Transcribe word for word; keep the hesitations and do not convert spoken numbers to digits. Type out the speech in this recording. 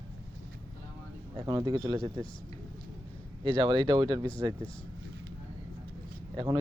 এখন ওদিকে চলে যেতেছে। এই যে আবার এইটা ওইটার পিছে যাইতেছে। এখন।